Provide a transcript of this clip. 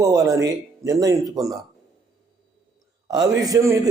పోవాలని నిర్ణయించుకున్నాను. ఆ విషయం మీకు.